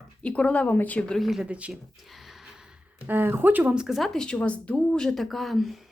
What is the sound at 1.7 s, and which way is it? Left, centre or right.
Speech, centre.